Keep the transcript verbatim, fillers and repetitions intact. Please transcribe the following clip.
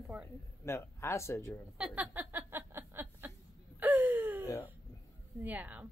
Important. No, I said you're important. Yeah. Yeah.